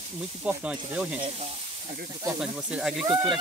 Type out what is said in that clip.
Muito importante, viu, gente? Muito importante. Você, a agricultura.